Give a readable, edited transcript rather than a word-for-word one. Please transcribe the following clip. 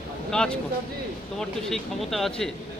কাজ করো, তোমার তো সেই ক্ষমতা আছে।